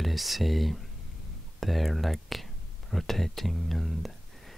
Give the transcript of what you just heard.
See they're like rotating and.